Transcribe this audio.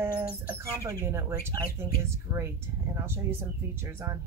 Is a combo unit, which I think is great, and I'll show you some features on